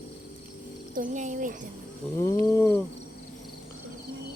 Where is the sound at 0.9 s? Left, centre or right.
Right.